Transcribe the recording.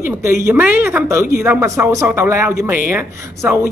Gì mà kỳ vậy má, thám tử gì đâu mà sâu sâu tào lao vậy mẹ. Sâu.